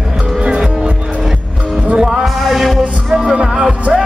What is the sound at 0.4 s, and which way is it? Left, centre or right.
Music, right.